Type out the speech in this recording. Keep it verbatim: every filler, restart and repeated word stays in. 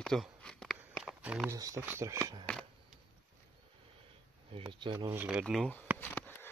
To není zase tak strašné. Takže to jenom zvednu.